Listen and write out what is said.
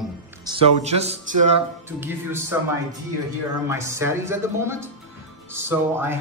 So just to give you some idea, here are my settings at the moment. So I